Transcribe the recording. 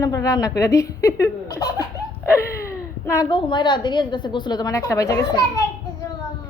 রান্না করে দিই। না গো হুমায়রা, দেরি হয়ে যেতেছে গোসলে, তোমার 1টা বাজে গেছে।